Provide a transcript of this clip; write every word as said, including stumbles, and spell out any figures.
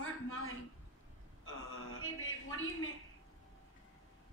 Weren't mine. Uh. Hey babe, what do you make?